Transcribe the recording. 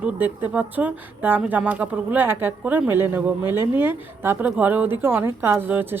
দেখতে পাচ্ছ। তা আমি জামা কাপড়গুলো এক এক করে মেলে নেব। মেলে নিয়ে তারপরে ঘরে ওদিকে অনেক কাজ রয়েছে।